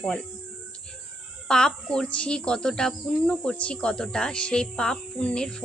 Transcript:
ফল। পাপ করছি কতটা, পুণ্য করছি কতটা, সেই পাপ পুণ্যের।